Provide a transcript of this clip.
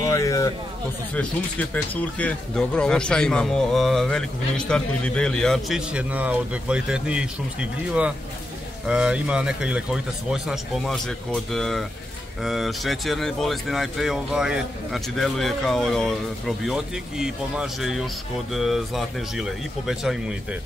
To su sve šumske pečurke. Dobro, ovo šta imamo? Imamo veliku gnojištarku ili beli jarčić, jedna od kvalitetnijih šumskih gljiva. Ima neka i lekovita svojstva, znači pomaže kod šećerne bolesti najpre, znači deluje kao probiotik i pomaže još kod zlatne žile i povećava imunitet.